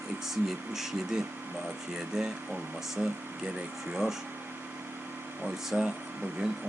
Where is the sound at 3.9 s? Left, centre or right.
Centre.